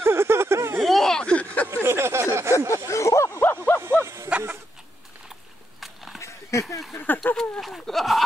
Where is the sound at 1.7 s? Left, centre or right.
Right.